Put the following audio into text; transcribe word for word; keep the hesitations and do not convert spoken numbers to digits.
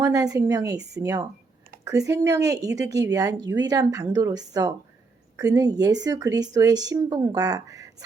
영원한 생명에 있으며 그 생명에 이르기 위한 유일한 방도로서 그는 예수 그리스도의 신분과.